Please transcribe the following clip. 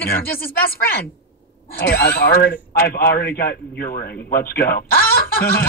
If you're just his best friend. Hey, I've already got your ring. Let's go.